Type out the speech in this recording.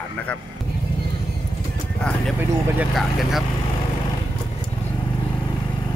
นะครับ เดี๋ยวไปดูบรรยากาศกันครับ